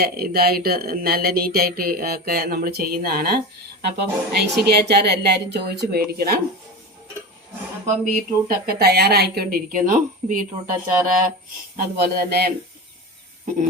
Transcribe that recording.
ഇതായിട്ട് നല്ല നീറ്റായിട്ട് ഒക്കെ നമ്മൾ ചെയ്യുന്നതാണ്. അപ്പം ഐശ്വര്യ അച്ചാർ എല്ലാവരും ചോദിച്ച് മേടിക്കണം. അപ്പം ബീട്രൂട്ടൊക്കെ തയ്യാറായിക്കൊണ്ടിരിക്കുന്നു. ബീട്രൂട്ട് അച്ചാറ്, അതുപോലെ തന്നെ.